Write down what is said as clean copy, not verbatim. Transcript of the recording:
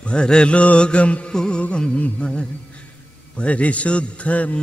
പരലോകം പോകുന്ന പരിശുദ്ധ.